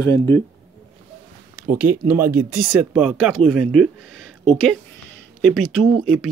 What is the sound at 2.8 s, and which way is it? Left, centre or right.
Speech, centre.